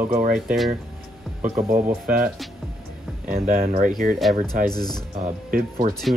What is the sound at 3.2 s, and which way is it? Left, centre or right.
Speech, right.